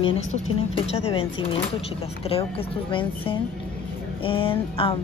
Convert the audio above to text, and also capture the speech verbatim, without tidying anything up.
También estos tienen fecha de vencimiento, chicas. Creo que estos vencen en